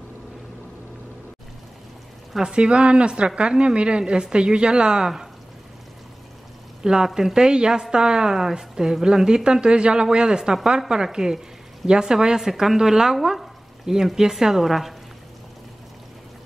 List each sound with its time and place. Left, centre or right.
2.5 s speech: right
6.8 s speech: centre